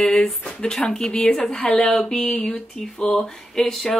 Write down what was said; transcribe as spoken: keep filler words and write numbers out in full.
Is the chunky bee. It says, hello, beautiful. It shows.